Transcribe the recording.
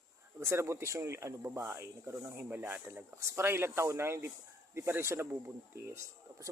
Basta nabuntis yung ano, babae, nagkaroon ng himala talaga. Kasi parang ilang taon na, hindi pa rin siya nabubuntis. Tapos.